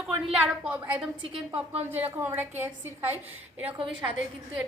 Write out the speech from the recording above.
করে নিলে আরও একদম চিকেন পপকর্ন যেরকম আমরা কেএফসির খাই এরকমই স্বাদের কিন্তু।